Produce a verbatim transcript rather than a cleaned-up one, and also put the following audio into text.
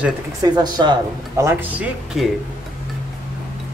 Gente, o que vocês acharam? Olha lá que chique!